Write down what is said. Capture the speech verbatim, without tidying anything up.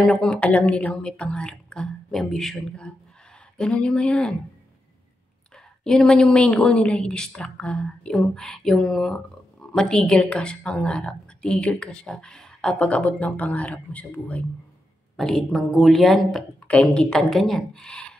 Na kung alam nilang may pangarap ka, may ambisyon ka. Ganun yung mga yan. Yun naman yung main goal nila, i-distract ka. Yung, yung matigil ka sa pangarap, matigil ka sa uh, pag-abot ng pangarap mo sa buhay mo. Maliit mang goal yan, kainggitan ka niyan.